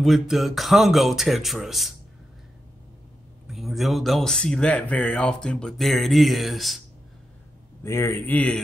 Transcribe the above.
With the Congo Tetras. You don't see that very often, but there it is. There it is.